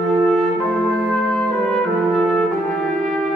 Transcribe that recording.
(no speech)